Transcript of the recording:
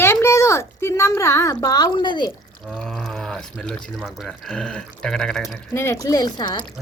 ఏం లేదు, తిన్నాంరా, బాగుండదు. స్మెల్ వచ్చింది మాకు కూడా. టక టక టక టక. నేను ఎట్లా తెలుసా?